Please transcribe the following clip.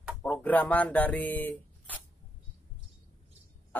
Programan dari.